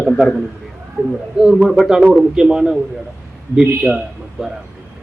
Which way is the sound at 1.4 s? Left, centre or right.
Centre.